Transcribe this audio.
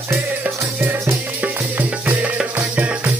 (no speech)